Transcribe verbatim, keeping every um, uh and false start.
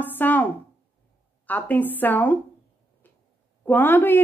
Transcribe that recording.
Atenção, quando